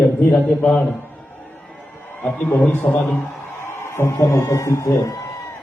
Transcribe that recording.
અડધી રાતે પણ આટલી બહોળી સમાજની સંખ્યામાં ઉપસ્થિત છે.